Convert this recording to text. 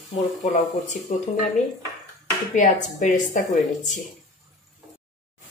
মোরগ পোলাও করছি। প্রথমে আমি একটু পেঁয়াজ বেরেস্তা করে নিচ্ছি।